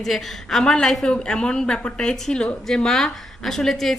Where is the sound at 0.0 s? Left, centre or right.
Centre.